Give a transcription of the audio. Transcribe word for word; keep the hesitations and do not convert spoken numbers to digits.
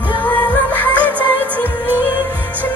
ด้วยลมหายใจที่มีฉัน